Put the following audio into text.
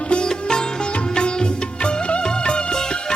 (no speech)